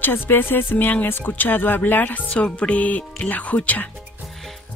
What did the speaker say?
Muchas veces me han escuchado hablar sobre la hucha.